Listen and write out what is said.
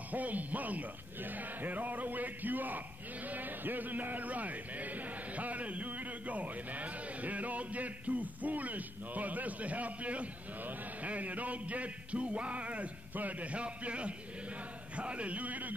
Whoremonger. It ought to wake you up. Isn't that right? Amen. Hallelujah to God. Amen. You don't get too foolish for this to help you. No. And you don't get too wise for it to help you. Hallelujah to